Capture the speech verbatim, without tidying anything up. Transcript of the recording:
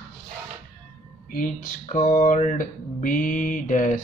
It's called B dash.